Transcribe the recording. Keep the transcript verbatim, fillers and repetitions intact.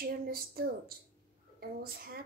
She understood and was happy.